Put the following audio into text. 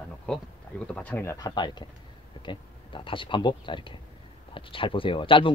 놓고, 자, 이것도 마찬가지입니다. 다 이렇게. 이렇게. 자, 다시 반복. 자, 이렇게. 잘 보세요. 짧은.